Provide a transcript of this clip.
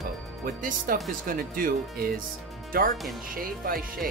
What this stuff is going to do is darken shade by shade.